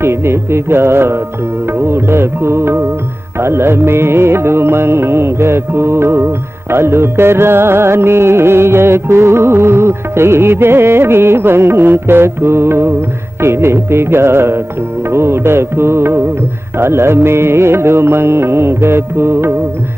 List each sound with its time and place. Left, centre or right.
0.0 s music: right